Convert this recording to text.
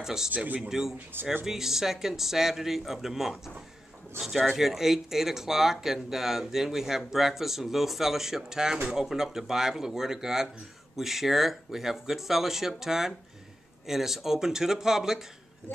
Breakfast that we do every second Saturday of the month. Start here at 8 o'clock, and then we have breakfast and a little fellowship time. We open up the Bible, the Word of God. We share. We have good fellowship time, and it's open to the public.